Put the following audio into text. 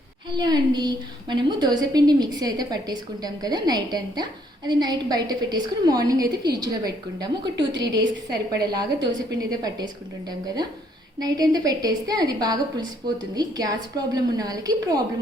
Hello అండి, మనము దోశపిండి mixie అయితే పట్టేసుకుంటాం కదా నైట్ అంతా. అది నైట్ బయట పెట్టేసుకుని మార్నింగ్ అయితే ఫ్రిడ్జ్లో పెట్టుకుంటాము. ఒక 2-3 డేస్కి సరిపడేలాగా దోశపిండి అయితే పట్టేసుకుంటుంటాం కదా. నైట్ అంతా పెట్టేస్తే అది బాగా పులిసిపోతుంది. గ్యాస్ ప్రాబ్లం ఉన్న వాళ్ళకి ప్రాబ్లం.